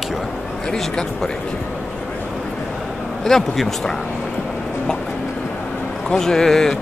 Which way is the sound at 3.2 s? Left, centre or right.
Centre.